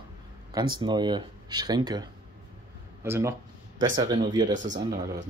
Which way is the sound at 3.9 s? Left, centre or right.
Centre.